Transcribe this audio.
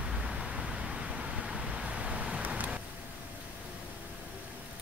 (no speech)